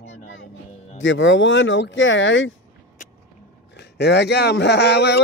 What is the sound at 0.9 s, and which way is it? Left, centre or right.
Speech, left.